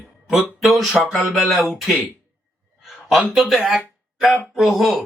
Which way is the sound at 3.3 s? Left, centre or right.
Centre.